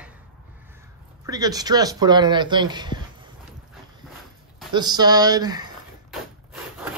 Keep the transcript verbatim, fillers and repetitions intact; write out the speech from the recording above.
Pretty good stress put on it, I think. This side.